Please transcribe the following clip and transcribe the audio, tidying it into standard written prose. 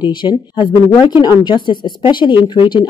Foundation has been working on justice, especially in creating